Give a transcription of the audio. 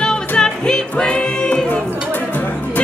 It's like a heat wave.